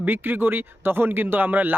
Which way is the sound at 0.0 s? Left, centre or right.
Right.